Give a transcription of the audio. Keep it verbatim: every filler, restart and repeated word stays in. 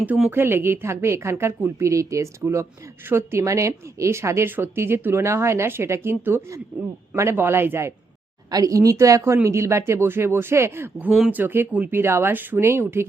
কিন্তু মুখে লেগেই থাকবে এখানকার কুলপির এই টেস্টগুলো। সত্যি মানে এই স্বাদের সত্যি যে তুলনা হয় না, সেটা কিন্তু মানে বলাই যায়। আর ইনি তো এখন মিডিল বার্থে বসে বসে ঘুম চোখে কুলপির আওয়াজ শুনেই উঠে।